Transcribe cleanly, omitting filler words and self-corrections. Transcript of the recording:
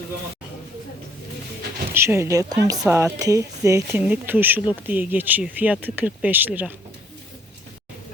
Şöyle kum saati, zeytinlik, turşuluk diye geçiyor. Fiyatı 45 lira.